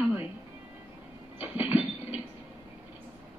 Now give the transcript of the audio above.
হয়।